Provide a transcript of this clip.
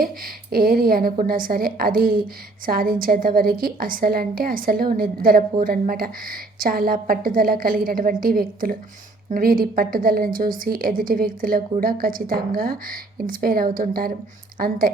ఏది అనుకున్నా సరే అది సాధించేంత వరకు అసలు అంటే అసలు నిద్రపోరనమాట. చాలా పట్టుదల కలిగినటువంటి వ్యక్తులు. వీరి పట్టుదలను చూసి ఎదుటి వ్యక్తులు కూడా ఖచ్చితంగా ఇన్స్పైర్ అవుతుంటారు. అంత.